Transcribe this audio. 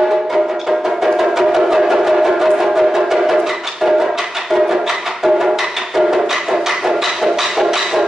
(no speech)